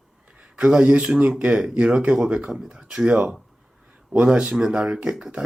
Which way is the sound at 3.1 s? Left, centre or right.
Right.